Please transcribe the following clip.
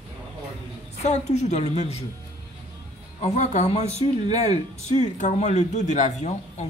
Ça, toujours dans le même jeu. On voit carrément sur l'aile, sur carrément le dos de l'avion, on